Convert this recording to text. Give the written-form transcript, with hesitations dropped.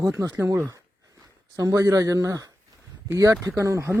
होत नसल्यामुळं संभाजीराजांना या ठिकाणाहून हलू.